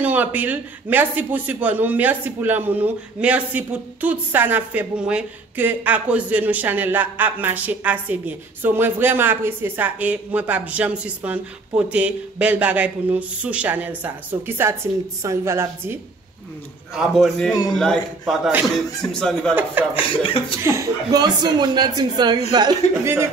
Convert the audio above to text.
Nou anpil, mèsi pou sipò nou, mèsi pou lanmou nou, mèsi pou tout sa nap fè pou mwen, ke akoz de nou chanèl la ap mache ase byen. So mwen vrèman apresye sa e mwen pap janm sispann pote bèl bagay pou nou sou chanèl sa. So kisa Team Sans Rival ap di? Abòne, like, pataje, Team Sans Rival ap frape trè vit. Gon soumoun nan Team Sans Rival. Vini.